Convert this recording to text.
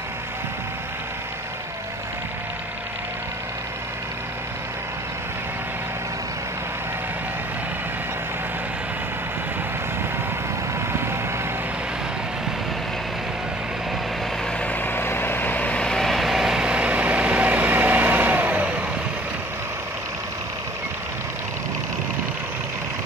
(no speech)